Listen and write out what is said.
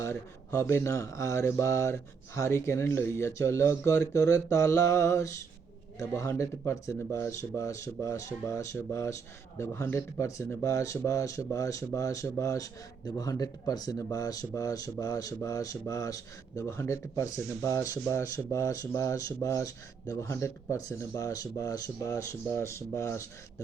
হবে না আর বার। হারিকেন লইয়া চলো ঘর করে তালাশ। দেব 100% বাস বাস বাস বাস বাস, দেব 100% বাস বাস বাস বাস বাস, দেব 100% বাস বাস বাস বাস বাস, দেব 100% বাস বাস বাস বাস বাস, দেব 100% বাস বাস বাস বাস বাস।